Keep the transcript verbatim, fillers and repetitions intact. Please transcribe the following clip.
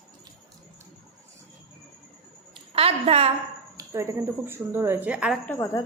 আধা। তো এটা কিন্তু খুব সুন্দর হয়েছে। আর একটা কথা।